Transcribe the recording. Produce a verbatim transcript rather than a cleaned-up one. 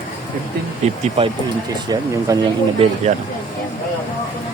fifteen. fifty-five inches yan, yung kanyang inabel yan.